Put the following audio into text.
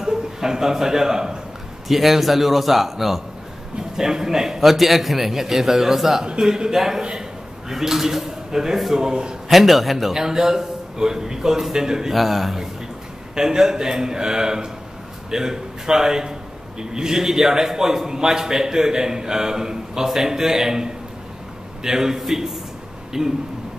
Hantam sajalah. TM selalu rosak. No. TM Connect. Oh, TM Connect. Ingat TM selalu rosak. Them using this handle, so Handle, handle. Handles. Oh, we call this handle, is it? Ah. Okay. Handle, then they will try. Usually their response is much better than call center, and they will fix in.